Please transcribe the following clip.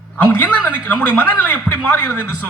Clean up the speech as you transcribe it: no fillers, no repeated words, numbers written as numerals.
அவங்க என்ன நினைக்க, நம்முடைய மனநிலை எப்படி மாறுகிறது என்று.